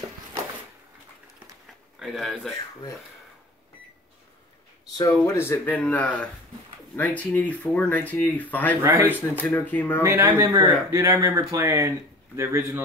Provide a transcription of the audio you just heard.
Right, is that trip. So what has it been? 1984, 1985, the first Nintendo came out. Man, I remember, dude. I remember playing the original.